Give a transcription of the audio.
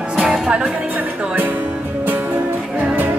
So, ayan, follow nyo rin kami doon. Ayan.